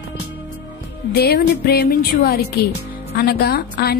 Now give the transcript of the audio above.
దేవుని ప్రేమించు వారికి, అనగా ఆయన.